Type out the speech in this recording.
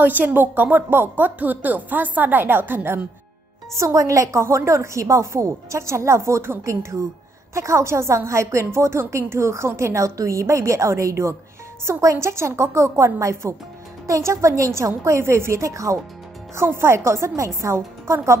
Ở trên bục có một bộ cốt thư tự phát ra đại đạo thần âm. Xung quanh lại có hỗn độn khí bao phủ, chắc chắn là vô thượng kinh thư. Thạch Hạo cho rằng hai quyển vô thượng kinh thư không thể nào tùy ý bày biện ở đây được. Xung quanh chắc chắn có cơ quan mai phục. Tên Trác Vân nhanh chóng quay về phía Thạch Hạo. Không phải cậu rất mạnh sao, còn có.